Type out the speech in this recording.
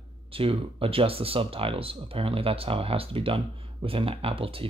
to adjust the subtitles. Apparently that's how it has to be done within the AppleTV.